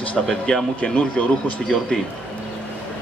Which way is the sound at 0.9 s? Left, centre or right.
Left.